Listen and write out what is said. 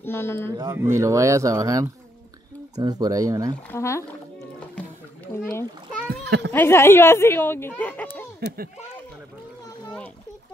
No, no, no. Ni lo vayas a bajar. Entonces por ahí, ¿verdad? Ajá. Muy bien. Ahí yo así como que. Bueno.